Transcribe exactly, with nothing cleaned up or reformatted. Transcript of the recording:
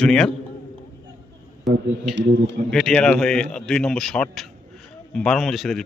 Junior ভেটিয়ারার হয়ে দুই নম্বর shot, বারো নম্বর জার্সিধারী।